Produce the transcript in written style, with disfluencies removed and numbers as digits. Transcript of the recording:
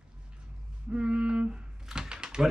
What